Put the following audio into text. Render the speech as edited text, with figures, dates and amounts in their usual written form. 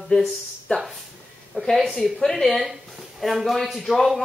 This stuff. Okay, so you put it in, and I'm going to draw a